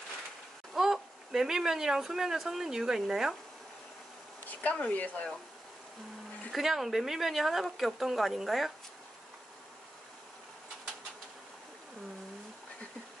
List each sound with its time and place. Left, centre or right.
0.7 s speech: centre
4.5 s speech: centre
6.5 s speech: centre